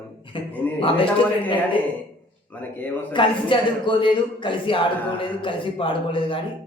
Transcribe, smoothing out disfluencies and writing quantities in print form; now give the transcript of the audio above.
మా best friend అండి. మనకేమొస్తుంది? కలిసి చదువుకోలేదు, కలిసి ఆడుకోలేదు, కలిసి పాడుకోలేదు, కానీ.